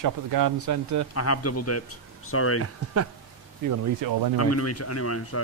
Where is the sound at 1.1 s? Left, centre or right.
Left.